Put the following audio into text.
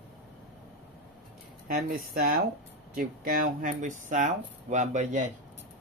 26, chiều cao 26 và bề dày.